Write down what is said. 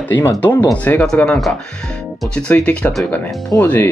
今どんどん生活がなんか落ち着いてきたというかね、当時。